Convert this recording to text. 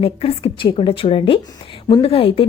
ఎక్కడ స్కిప్ చేయకుండా చూడండి. ముందుగా అయితే